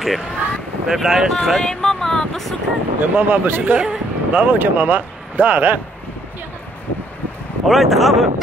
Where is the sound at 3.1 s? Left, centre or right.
Right.